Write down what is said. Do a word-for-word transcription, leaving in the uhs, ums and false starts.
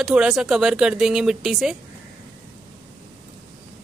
थोड़ा सा कवर कर देंगे मिट्टी से।